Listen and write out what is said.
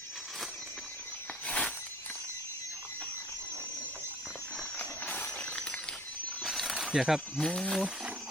เนี่ยครับโอ้